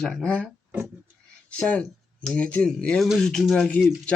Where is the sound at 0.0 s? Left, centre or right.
Centre.